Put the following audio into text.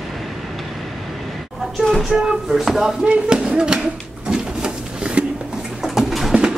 Choo choo, first stop, Nathanville.